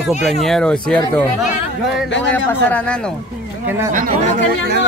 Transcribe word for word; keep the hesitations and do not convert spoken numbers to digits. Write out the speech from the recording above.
Cumpleañero, es cierto. Yo le voy a pasar a Nano. Que Nano, Nano, Nano.